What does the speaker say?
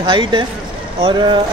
Height है और।